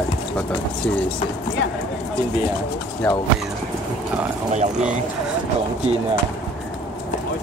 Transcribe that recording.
嗰對黐線。邊邊啊？右邊係。唔係右邊，講堅啊！